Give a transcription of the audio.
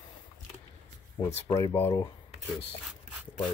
With spray bottle, just